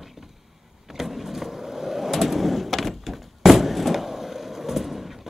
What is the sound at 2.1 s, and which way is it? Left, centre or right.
Door, centre.